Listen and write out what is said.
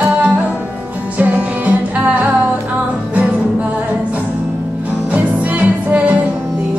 Checking out on the prison bus. This isn't the